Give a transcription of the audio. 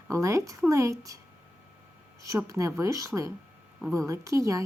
Ледь-ледь, щоб не вийшли великі ягідки.